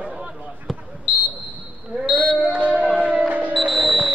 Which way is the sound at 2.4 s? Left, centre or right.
Right.